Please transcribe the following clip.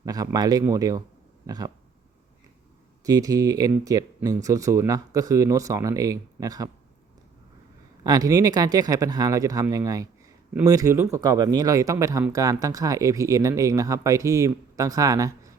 นะครับ หมายเลขโมเดลนะครับ GT N7100 เนาะก็คือ Note 2 นั่นเองนะครับ ทีนี้ในการแก้ไขปัญหาเราจะทำยังไง มือถือรุ่นเก่าๆแบบนี้เราจะต้องไปทำการตั้งค่า APN นั่นเองนะครับ ไปที่ตั้งค่านะ